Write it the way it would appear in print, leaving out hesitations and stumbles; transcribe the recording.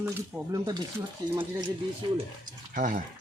কি প্রবলেমটা বেশি হচ্ছে এই মাটিটা যে দিয়েছি বলে? হ্যাঁ হ্যাঁ।